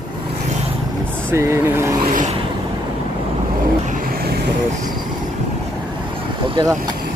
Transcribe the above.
Di sini terus. Oke lah.